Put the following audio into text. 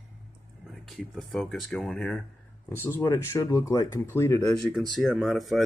I'm going to keep the focus going here. This is what it should look like completed. As you can see, I modified